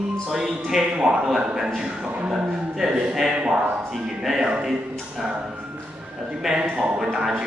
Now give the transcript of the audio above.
所以聽話都係好緊要，我覺得，即係你聽話，自然咧有啲 mentor 會帶住。